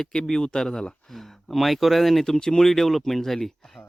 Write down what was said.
टक्के बी उतार झाला. मायक्रोरायझाने तुमची मुळी डेव्हलपमेंट झाली.